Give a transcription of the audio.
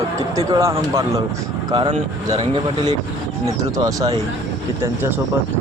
कित्येक वेळा आणून पाडलं, कारण जरांगे पाटील एक नेतृत्व असं आहे की त्यांच्यासोबत.